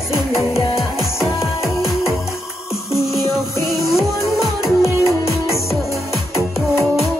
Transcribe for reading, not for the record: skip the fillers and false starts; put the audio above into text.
Dù mình đã sai, nhiều khi muốn một mình nhưng sợ cô.